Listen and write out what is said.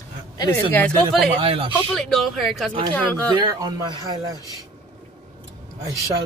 Anyways, guys, hopefully it don't hurt because we can't go. I am there on my eyelash. I shall.